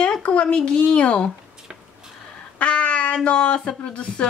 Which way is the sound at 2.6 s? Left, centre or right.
Left.